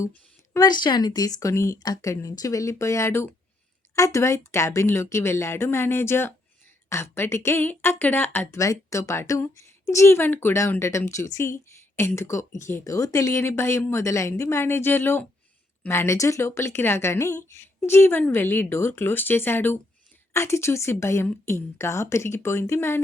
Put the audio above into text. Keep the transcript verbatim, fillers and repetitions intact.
వర్షాన్ని తీసుకొని అక్కడి నుంచి వెళ్ళిపోయాడు. అద్వైత్ క్యాబిన్లోకి వెళ్ళాడు మేనేజర్. అప్పటికే అక్కడ అద్వైత్తో పాటు జీవన్ కూడా ఉండటం చూసి ఎందుకో ఏదో తెలియని భయం మొదలైంది మేనేజర్లో. మేనేజర్ లోపలికి రాగానే జీవన్ వెళ్ళి డోర్ క్లోజ్ చేశాడు. అది చూసి భయం ఇంకా పెరిగిపోయింది మేనేజర్.